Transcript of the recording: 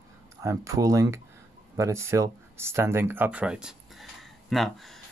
I'm pulling, but it's still standing upright. Now,